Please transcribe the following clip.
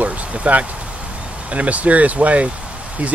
In fact, in a mysterious way, he's